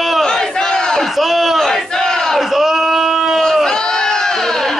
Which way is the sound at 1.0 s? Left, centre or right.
Centre.